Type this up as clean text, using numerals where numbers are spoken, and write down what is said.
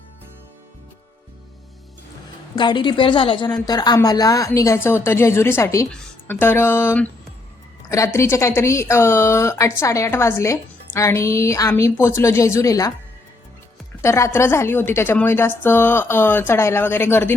गाडी रिपेअर झाल्याच्या नंतर आम्हाला निघायचं होतं जेजुरीसाठी. तर रात्रीचे काहीतरी 8-8:30 वाजले आणि आम्ही पोचलो जेजुरीला. तर रात्र झाली होती, त्याच्यामुळे जास्त चढायला वगैरे गर्दी.